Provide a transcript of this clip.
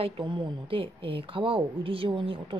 いと思うので、皮を瓜状に落と。